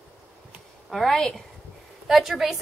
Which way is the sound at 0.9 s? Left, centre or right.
Centre.